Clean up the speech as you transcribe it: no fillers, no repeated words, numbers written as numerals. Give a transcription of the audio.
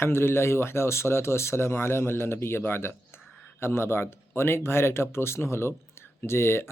আলহামদুলিল্লাহি ওয়াহদা ওয়াসসালাতু ওয়াসসালামু আলা মান লা নাবিয়্যা বা'দা, আম্মা বা'দ। অনেক ভাইয়ের একটা প্রশ্ন হলো যে